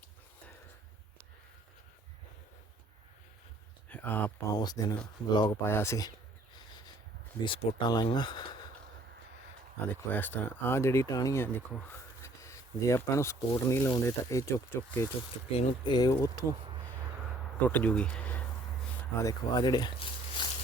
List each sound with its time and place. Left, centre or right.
3.8 s speech: centre
7.4 s speech: centre
9.8 s speech: centre
17.6 s speech: centre